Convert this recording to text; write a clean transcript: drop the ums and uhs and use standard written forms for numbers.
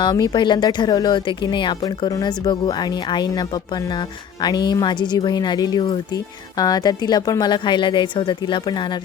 मी पहिल्यांदा ठरवलं होतं की नाही, आपण करूनच बघू आणि आईंना, पप्पांना आणि माझी जी बहीण आलेली होती तर तिला पण मला खायला द्यायचं होतं, तिला पण.